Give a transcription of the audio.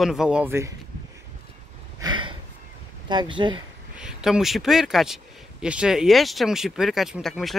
Wołowy. Także to musi pyrkać. Jeszcze musi pyrkać, tak myślę.